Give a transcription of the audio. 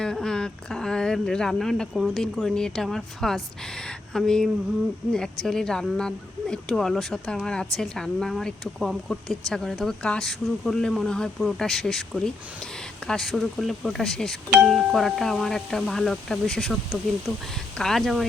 রান্না বান্না কোনো দিন করিনি, এটা আমার ফার্স্ট। আমি অ্যাকচুয়ালি রান্নার একটু অলসতা আমার আছে, রান্না আমার একটু কম করতে ইচ্ছা করে, তবে কাজ শুরু করলে মনে হয় পুরোটা শেষ করি। কাজ শুরু করলে পুরোটা শেষ করাটা আমার একটা ভালো একটা বিশেষত্ব, কিন্তু কাজ আমার।